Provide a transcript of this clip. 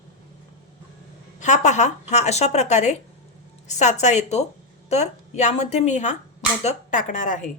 हा पहा, हा अशा प्रकारे साचा येतो. तर यामध्ये मी हा मोदक टाकणार आहे.